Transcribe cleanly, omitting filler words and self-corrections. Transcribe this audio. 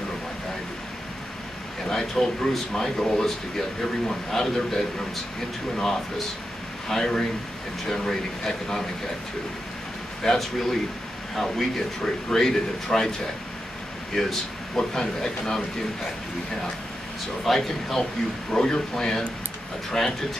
Like I do. And I told Bruce, my goal is to get everyone out of their bedrooms into an office, hiring and generating economic activity. That's really how we get graded at TriTech, is what kind of economic impact do we have? So if I can help you grow your plan, attract a